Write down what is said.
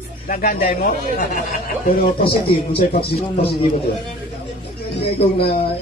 Daghan dai mo. Pero positive, unsay positive ko? Kung na.